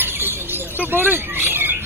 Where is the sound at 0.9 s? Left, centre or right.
Right.